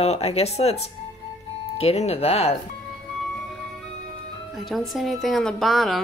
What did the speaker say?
I guess let's get into that. I don't see anything on the bottom.